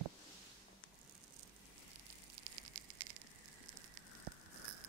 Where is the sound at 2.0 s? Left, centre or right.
Right.